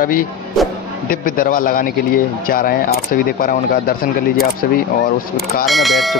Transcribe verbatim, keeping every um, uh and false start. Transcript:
अभी दिव्य दरबार लगाने के लिए जा रहे हैं। आप सभी देख पा रहे हैं, उनका दर्शन कर लीजिए आप सभी। और उस कार में बैठ चुके।